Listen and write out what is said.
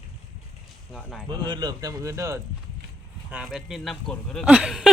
เงาะหน่อย มืออื่นเริ่มแต่มืออื่นเด้อ หาแอดมินนำกดเขาเด้อ